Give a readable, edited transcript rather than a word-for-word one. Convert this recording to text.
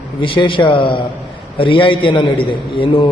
ವಿಶೇಷ ರಿಯಾಯಿತಿಯನ್ನು ನೀಡಿದೆ. ಏನು.